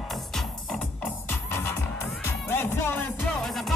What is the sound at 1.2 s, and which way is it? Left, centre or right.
Music, left.